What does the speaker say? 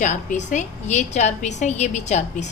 4 piece हैं, ये 4 piece हैं, ये भी 4 पीस।